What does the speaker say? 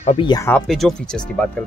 अभी यहाँ पे जो फीचर्स की बात करें।